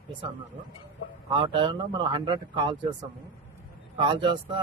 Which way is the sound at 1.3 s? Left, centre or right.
Right.